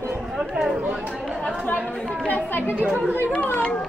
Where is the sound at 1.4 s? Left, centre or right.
Left.